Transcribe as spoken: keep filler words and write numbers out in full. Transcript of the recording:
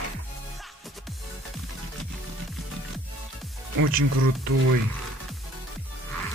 Очень крутой.